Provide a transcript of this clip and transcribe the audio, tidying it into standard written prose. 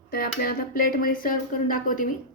तर आपल्याला आता प्लेटमध्ये सर्व करून दाखवते मी.